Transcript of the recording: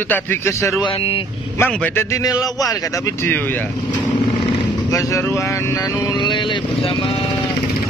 Tadi keseruan Mang Betet ini lawal kata video ya. Keseruan anu lele bersama.